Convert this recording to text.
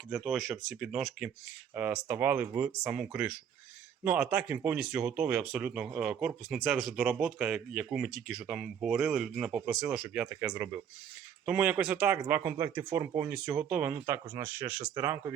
Для того, щоб ці підножки ставали в саму кришу. Ну, а так він повністю готовий, абсолютно корпус. Ну, це вже доработка, яку ми тільки що там говорили. Людина попросила, щоб я таке зробив. Тому якось отак, два комплекти форм повністю готові. Ну, також у нас ще шестирамкові.